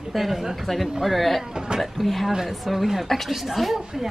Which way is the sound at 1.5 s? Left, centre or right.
Right.